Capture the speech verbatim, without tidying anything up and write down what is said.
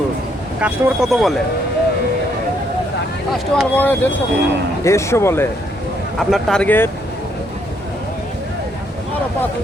Customer কত বলে? Customer বলে দেড়শো। দেড়শো বলে। আপনার টার্গেট? আরো পাঁচ।